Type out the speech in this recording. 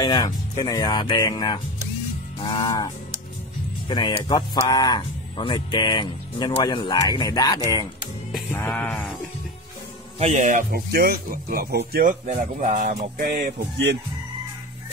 Đây nè, cái này đèn nè, cái này cốt pha, còn này kèn, nhanh qua nhanh lại, cái này đá đèn. Nó về phuộc trước, đây là cũng là một cái phuộc zin.